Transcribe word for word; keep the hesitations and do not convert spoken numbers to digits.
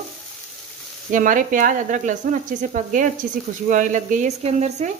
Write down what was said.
ये हमारे प्याज अदरक लहसुन अच्छे से पक गए, अच्छी सी खुशबू आने लग गई है इसके अंदर से।